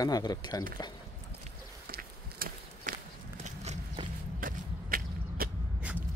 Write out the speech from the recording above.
그렇게 하니까.